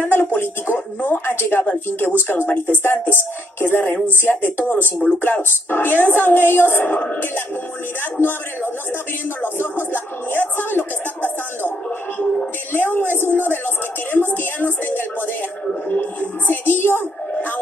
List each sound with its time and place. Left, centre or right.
0.0 s speech: left
9.4 s speech: left
12.7 s speech: left
13.1 s speech: right
14.1 s speech: left